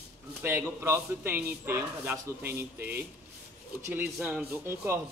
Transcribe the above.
Pega o próprio TNT, um pedaço do TNT, utilizando um cordão.